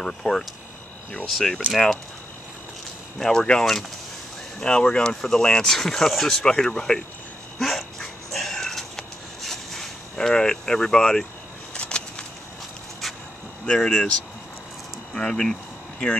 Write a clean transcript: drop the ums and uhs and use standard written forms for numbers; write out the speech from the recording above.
Report, you will see. But now we're going for the lancing of the spider bite. All right, everybody. There it is. I've been hearing.